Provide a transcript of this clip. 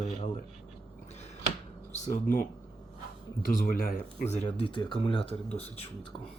Але все одно дозволяє зарядити акумулятори досить швидко.